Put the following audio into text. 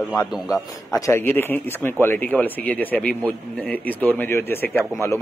दूंगा। अच्छा, ये देखें इसमें क्वालिटी के हवाले से ये जैसे अभी इस दौर में जो जैसे कि आपको मालूम।